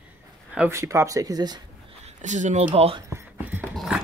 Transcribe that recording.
I hope she pops it, because this is an old ball.